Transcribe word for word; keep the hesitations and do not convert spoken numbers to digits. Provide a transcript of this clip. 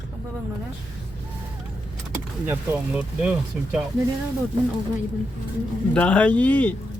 ลงไปเบิ่งหน่อยนะ อย่าตองรถเด้อสุมเจ้า เดี๋ยวเดี๋ยวเราโดดมันออกมาอีกมัน ได้